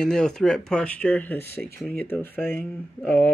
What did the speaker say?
A little threat posture. Let's see, can we get those fangs? Oh,